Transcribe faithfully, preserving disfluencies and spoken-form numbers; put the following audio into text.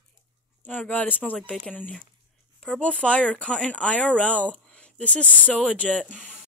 Oh god, it smells like bacon in here. Purple fire cotton I R L. This is so legit.